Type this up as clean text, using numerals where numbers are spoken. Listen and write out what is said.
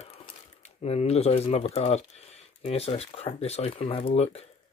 And then looks like there's another card. Yeah, so let's crack this open and have a look.